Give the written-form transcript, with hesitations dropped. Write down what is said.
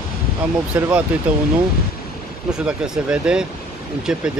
Am observat, uite unul, nu știu dacă se vede, începe de